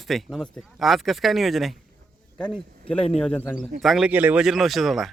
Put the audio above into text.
नमस्ते. नमस्ते. आज कसं काय नियोजन आहे? काय नाही, केलंय नियोजन चांगलं. चांगलं केलंय. वजीर 916.